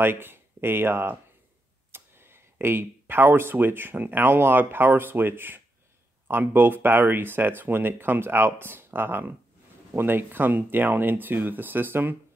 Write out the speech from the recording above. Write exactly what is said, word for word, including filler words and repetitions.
Like a, uh, a power switch, an analog power switch on both battery sets when it comes out, um, when they come down into the system.